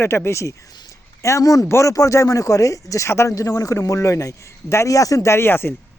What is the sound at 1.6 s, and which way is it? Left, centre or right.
Speech, left.